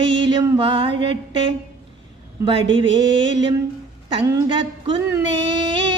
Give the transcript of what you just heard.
വാഴട്ടെ വടിവേലും തങ്കക്കുന്നേ.